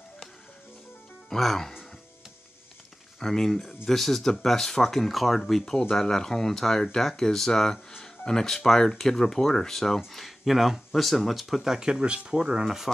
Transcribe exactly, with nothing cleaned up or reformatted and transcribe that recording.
Wow. I mean, this is the best fucking card we pulled out of that whole entire deck is uh, an expired Kid Reporter. So, you know, listen, let's put that Kid Reporter on a fucking